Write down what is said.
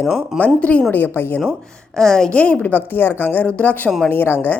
மந்திரியினுடைய பையனும் ஏன் இப்படி பக்தியாக இருக்காங்க, ருத்ராட்சம் அணியிறாங்க?